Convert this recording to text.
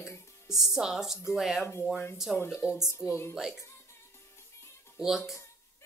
Soft, glam, warm toned, old school, like, look.